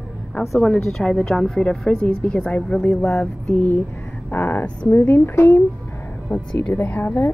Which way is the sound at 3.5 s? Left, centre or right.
Left.